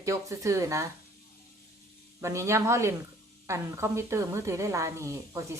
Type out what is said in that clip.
จกซื่อๆนะ บัดนี้ยามเฮาเล่นอันคอมพิวเตอร์มือถือหลายๆนี่ก็สิ